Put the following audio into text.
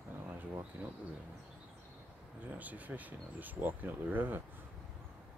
I don't know why he's walking up the river. Is he actually fishing or just walking up the river?